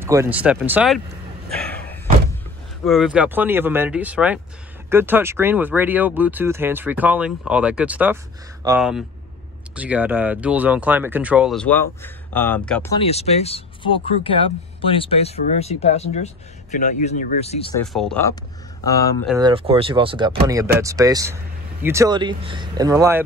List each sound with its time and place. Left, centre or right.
0.0 s speech: centre
1.6 s slam: centre
2.8 s speech: centre
12.9 s speech: left
17.7 s speech: centre
19.2 s speech: centre